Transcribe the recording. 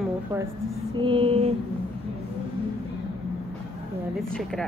More for us to see. Yeah, let's check it out.